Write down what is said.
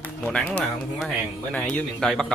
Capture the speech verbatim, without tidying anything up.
Mùa nắng là không, không có hàng. Bữa nay dưới miền Tây bắt đầu.